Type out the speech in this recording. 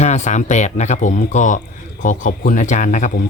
538 นะครับผมก็ขอขอบคุณอาจารย์นะครับผม